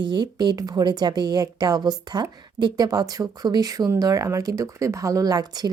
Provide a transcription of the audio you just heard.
দিয়েই পেট ভরে যাবে এই একটা অবস্থা। দেখতে পাচ্ছ খুবই সুন্দর, আমার কিন্তু খুবই ভালো লাগছিল।